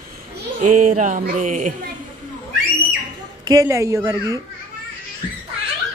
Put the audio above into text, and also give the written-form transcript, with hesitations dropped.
ए राम रे, के लाई हो करगी?